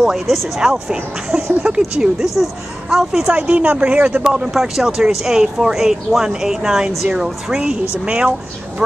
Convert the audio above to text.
Boy, this is Alfie. Look at you. This is Alfie's ID number here at the Baldwin Park Shelter is A4818903. He's a male.